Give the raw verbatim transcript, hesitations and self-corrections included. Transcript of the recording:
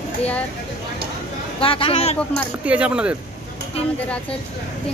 দিয়ে কোপ মারল। আছে আপনাদের? আমাদের আছে।